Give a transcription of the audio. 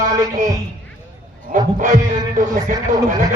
32 సెకండ్లు.